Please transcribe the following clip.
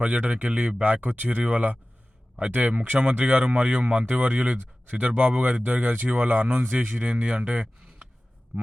పర్యటనకి వెళ్ళి బ్యాక్ వచ్చిర్రు ఇవాళ. అయితే ముఖ్యమంత్రి గారు మరియు మంత్రివర్యులు శ్రీధర్ బాబు గారు ఇద్దరు కలిసి ఇవాళ అనౌన్స్ చేసిర్రు ఏంది అంటే.